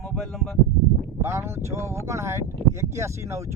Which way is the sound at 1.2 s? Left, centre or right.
Right.